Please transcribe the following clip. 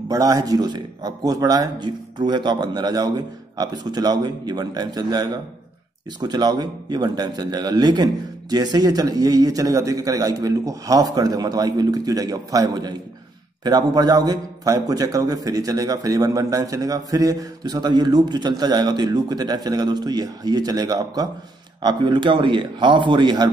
बड़ा है 0 से, ऑफकोर्स बड़ा है, ट्रू है, तो आप अंदर आ जाओगे, आप इसको चलाओगे ये 1 टाइम चल जाएगा, इसको चलाओगे ये 1 टाइम चल जाएगा। लेकिन जैसे ये चलेगा तो ये क्या करेगा, आई की वैल्यू को हाफ कर देगा, मतलब आई की वैल्यू कितनी हो जाएगी, अब 5 हो जाएगी। फिर आप ऊपर जाओगे 5 को चेक करोगे, फिर ये चलेगा, फिर ये 1 1 टाइम चलेगा, फिर ये, तो इसका मतलब ये लूप जो चलता जाएगा, तो ये लूप कितने टाइम चलेगा दोस्तों, ये चलेगा आपका, आपकी वैल्यू क्या हो रही है, हाफ हो रही है हर।